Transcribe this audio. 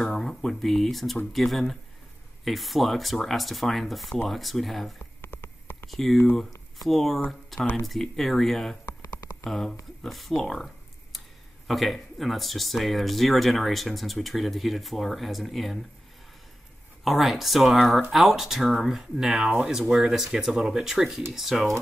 Term would be, since we're given a flux, or we're asked to find the flux, we'd have Q floor times the area of the floor. Okay, and let's just say there's zero generation since we treated the heated floor as an in. All right, so our out term now is where this gets a little bit tricky. So